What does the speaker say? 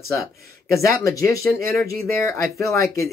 Up. Because that magician energy there, I feel like